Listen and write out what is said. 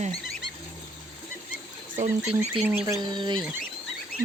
ซนจริงๆเลย